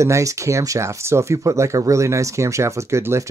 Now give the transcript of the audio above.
A nice camshaft. So if you put like a really nice camshaft with good lift